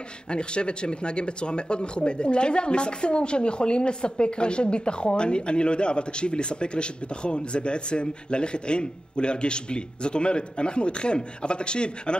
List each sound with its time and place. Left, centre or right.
0.3 s speech: left